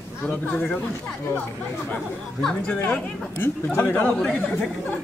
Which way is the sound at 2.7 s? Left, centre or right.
Left.